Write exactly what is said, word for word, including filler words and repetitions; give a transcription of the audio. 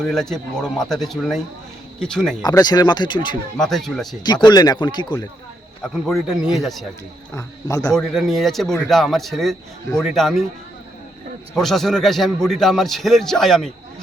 শরীর আছে বড়, মাথাতে চুল নাই, কিছু নাই। আপনার ছেলের মাথায় চুল ছিল? মাথায় চুল আছে। কি করলেন এখন, কি করলেন? এখন বডিটা নিয়ে যাচ্ছে আর কি। আহ, মালদা। বডিটা নিয়ে যাচ্ছে। বডিটা আমার ছেলের, বডিটা আমি প্রশাসনের কাছে, আমি বডিটা আমার ছেলের চাই আমি।